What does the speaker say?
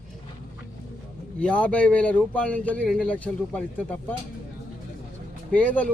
50,000 రూపాయల నుంచి 2 లక్షల రూపాయలు ఇస్తే తప్ప పేదలు.